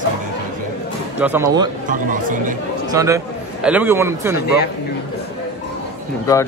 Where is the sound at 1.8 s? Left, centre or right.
Right.